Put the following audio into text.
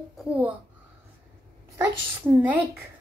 Cool. It's like snake.